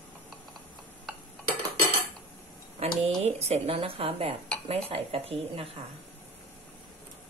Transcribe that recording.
อันนี้เสร็จแล้วนะคะแบบไม่ใส่กะทินะคะ